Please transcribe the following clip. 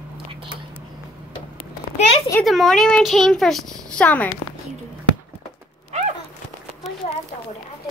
Okay. This is the morning routine for summer. You do it. Ah, why do I have to hold it? I have to.